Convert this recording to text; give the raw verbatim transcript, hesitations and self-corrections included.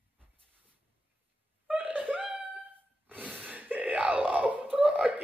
I love.